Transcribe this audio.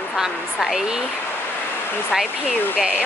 飯唔使票嘅。